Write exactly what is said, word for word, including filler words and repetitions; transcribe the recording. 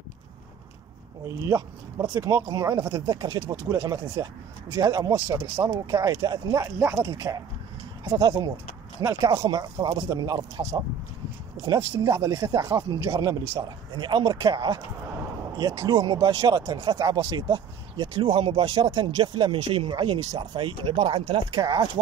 وياه مرات تصير موقف معينة فتتذكر شيء تبغى تقوله عشان ما تنساه. وشيء هذا موسع بالحصان وكعيته أثناء لحظة الكع حصلت ثلاث أمور. أثناء الكعه خمع خمعه بسيطة من الأرض حصى، وفي نفس اللحظة اللي خثع خاف من جحر نمل يساره، يعني أمر كعه يتلوه مباشرة خثعه بسيطة، يتلوها مباشرة جفله من شيء معين يسار، فهي عبارة عن ثلاث كعات.